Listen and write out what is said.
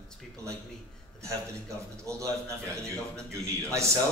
People like me that have been in government, although I've never been in government You need myself.